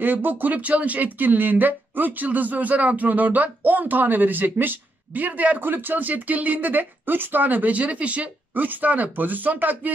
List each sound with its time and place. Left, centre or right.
0.0 s speech: right